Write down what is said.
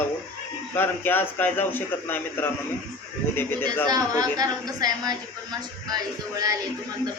जाऊन, कारण की आज काय जाऊ शकत नाही मित्रांनो मी, उद्या बिद्या उद्या जावा, जाऊन बघेन. कारण कसं आहे, माझी पण मासिक पाळी जवळ आली, तुम्हाला तर.